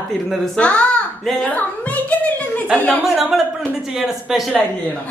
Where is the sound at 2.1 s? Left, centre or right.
Left.